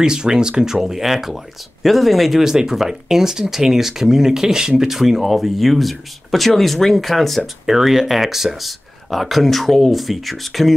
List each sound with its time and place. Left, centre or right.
0.0 s speech: centre
0.7 s speech: centre
7.6 s speech: centre